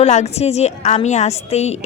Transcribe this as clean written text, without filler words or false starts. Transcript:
লাগছে যে আমি আসতেই।